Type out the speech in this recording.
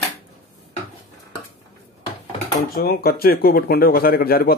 కొంచెం ఖర్చు ఎక్కువ పెట్టుకుంటే ఒకసారి ఇక్కడ జారిపోతుంది.